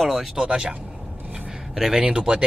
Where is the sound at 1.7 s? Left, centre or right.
Centre.